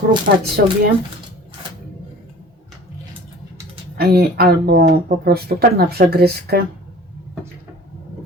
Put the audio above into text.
Chrupać sobie. Albo po prostu tak na przegryzkę.